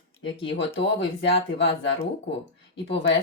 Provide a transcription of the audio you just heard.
Який готовий взяти вас за руку і повести.